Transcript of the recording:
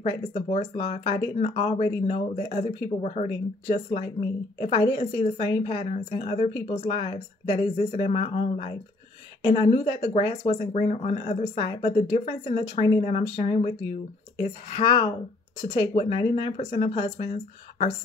Practice divorce law if I didn't already know that other people were hurting just like me, if I didn't see the same patterns in other people's lives that existed in my own life. And I knew that the grass wasn't greener on the other side, but the difference in the training that I'm sharing with you is how to take what 99% of husbands are